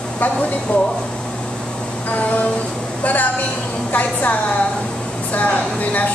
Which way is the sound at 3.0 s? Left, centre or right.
Left.